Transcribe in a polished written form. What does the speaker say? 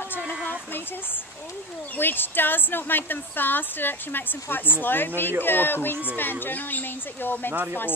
2.5 metres, which does not make them fast. It actually makes them quite slow. Big wingspan generally means that you're meant to fly.